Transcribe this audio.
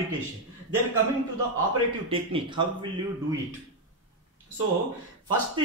Then coming to the operative technique, how will you do it? So first